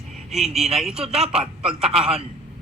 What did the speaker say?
Hindi na ito dapat pagtakahan.